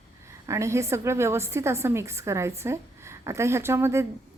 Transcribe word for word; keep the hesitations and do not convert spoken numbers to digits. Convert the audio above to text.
आणि हे सगळं व्यवस्थित असं मिक्स करायचं आहे. आता ह्याच्यामध्ये.